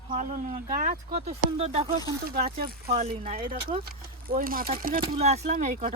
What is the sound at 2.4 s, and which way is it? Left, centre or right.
Speech, right.